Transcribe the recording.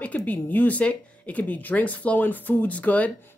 It could be music. It could be drinks flowing, food's good.